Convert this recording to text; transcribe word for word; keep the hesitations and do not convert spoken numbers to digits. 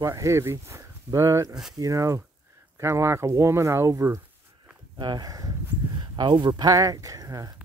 Quite heavy, but you know, kind of like a woman, I over, uh, I overpack. Uh,